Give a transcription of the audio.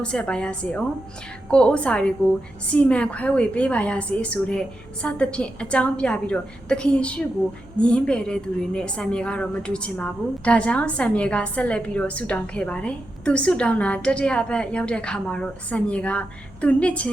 ဆက်ပါရစေအောင်ကိုဥစ္စာတွေကိုစီမံခွဲဝေပေးပါရစေဆိုတဲ့စသဖြင့်အကြောင်းပြပြီးတော့သခင်ယေရှုကိုငြင်းပယ်တဲ့သူတွေနဲ့စံမြဲကတော့မတူချင်ပါဘူး။ဒါကြောင့်စံမြဲကဆက်လက်ပြီးတော့ဆုတောင်းခဲ့ပါတယ်။သူဆုတောင်းတာတတိယအပတ်ရောက်တဲ့အခါမှာတော့စံမြဲကသူနှစ်ချင်း